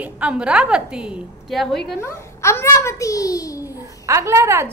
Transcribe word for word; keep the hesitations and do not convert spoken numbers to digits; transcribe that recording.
अमरावती। क्या हुई गन्नू? अमरावती। अगला राज्य।